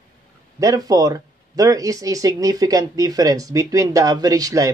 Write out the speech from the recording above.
Therefore, there is a significant difference between the average life.